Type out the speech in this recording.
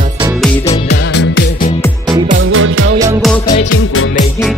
里的那个人，陪伴我漂洋过海，经过每一。